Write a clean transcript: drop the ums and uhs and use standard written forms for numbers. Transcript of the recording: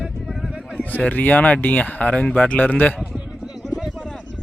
சரியான அடிங்க அரவிந்த் பேட்ல இருந்து.